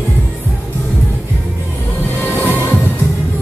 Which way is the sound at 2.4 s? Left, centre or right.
Left.